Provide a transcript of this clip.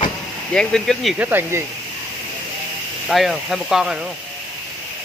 Dán pin kính nhiệt hết toàn gì. Đây rồi, thêm một con rồi đúng không?